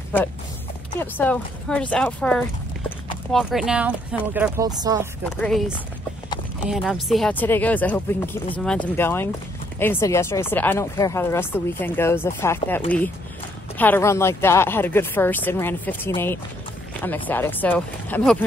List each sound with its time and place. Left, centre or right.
0.9 s speech: centre
5.4 s speech: centre